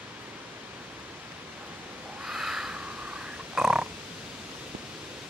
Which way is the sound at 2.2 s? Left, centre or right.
Centre.